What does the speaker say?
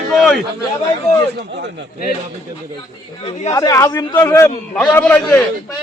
কই? আরে আজিম তো সে ভালো বলাইছে।